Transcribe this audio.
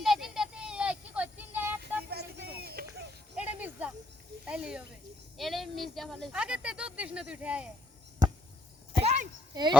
তিনটা কি কই, তিনটা একটা। এটা মিস যা, তাইলেই হবে। এটা মিস দেওয়া ভালো। আগে তে দুধ দিস না তুই ঠেয়ায়।